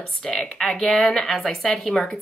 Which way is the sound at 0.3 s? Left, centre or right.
Centre.